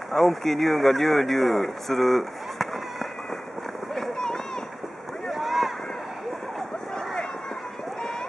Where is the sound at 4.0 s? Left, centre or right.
Centre.